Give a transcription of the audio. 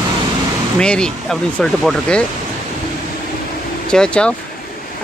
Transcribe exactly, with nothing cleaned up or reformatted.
மேரி அப்படின்னு சொல்லிட்டு போட்டிருக்கு. Search of.